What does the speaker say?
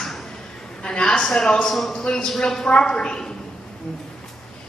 An asset also includes real property.